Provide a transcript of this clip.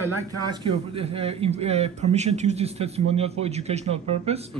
I'd like to ask you permission to use this testimonial for educational purpose.